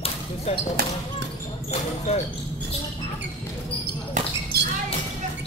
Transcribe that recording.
Good set, good set.